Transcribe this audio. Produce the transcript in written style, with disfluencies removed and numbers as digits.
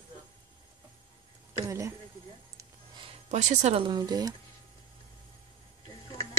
Böyle. Başa saralım videoyu.